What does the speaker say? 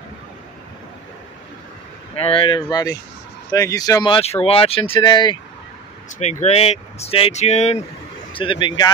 All right, everybody. Thank you so much for watching today. It's been great. Stay tuned to the Bingata